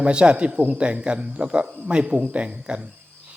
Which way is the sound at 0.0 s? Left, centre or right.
Right.